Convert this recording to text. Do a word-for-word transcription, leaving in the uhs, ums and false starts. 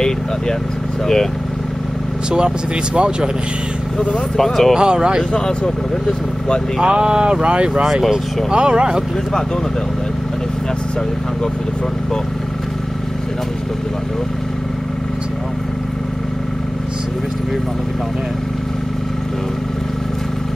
At the end. So. Yeah. So what happens if they need to go out, do you reckon? No, they're allowed to go out. Back door. Oh, right. They're just not allowed to open the windows and like lean out. Ah, right, right. Spoiled shot. Oh, right, okay. There is a back door in the building, and if necessary, they can go through the front, but they normally just go through the back door. So, so you missed a move not looking down here. No.